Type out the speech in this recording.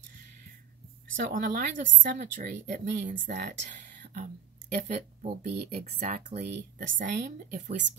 So on the lines of symmetry, it means that if it will be exactly the same if we split.